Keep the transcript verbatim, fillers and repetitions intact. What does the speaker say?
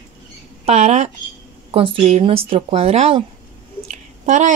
para construir nuestro cuadrado. Para